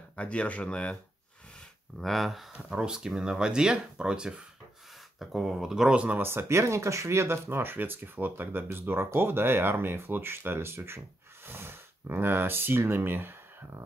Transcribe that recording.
Одержанная, да, русскими на воде против такого вот грозного соперника шведов. Ну, а шведский флот тогда без дураков, да, и армия, и флот считались очень сильными.